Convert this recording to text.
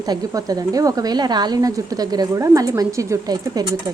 తగ్గిపోతుందండి. ఒకవేళ రాలిన జుట్టు దగ్గర కూడా మళ్ళీ మంచి జుట్టు అయితే పెరుగుతుంది.